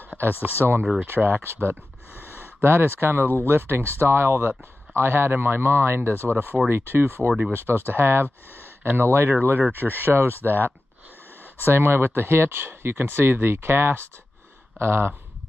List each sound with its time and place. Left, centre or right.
0.2 s speech: right
0.6 s speech: right
1.0 s speech: right
9.6 s speech: right
9.9 s speech: right
11.6 s speech: right